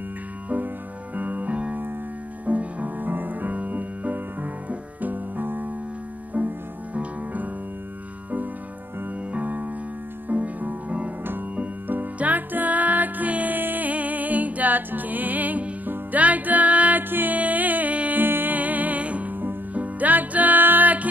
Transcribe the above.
Dr. King, Dr. King, Dr. King, Dr.